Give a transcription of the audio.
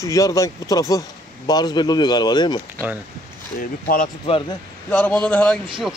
Şu yarıdan bu tarafı bariz belli oluyor galiba, değil mi? Aynen. Bir parlaklık verdi. Bir de arabada da herhangi bir şey yok.